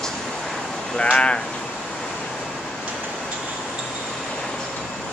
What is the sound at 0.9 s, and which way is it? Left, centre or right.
Speech, left.